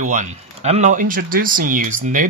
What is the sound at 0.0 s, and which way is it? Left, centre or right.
Speech, right.